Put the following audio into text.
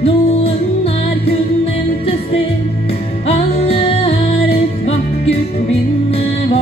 Noen er kun nevnte sted, alle er et vakkert minne.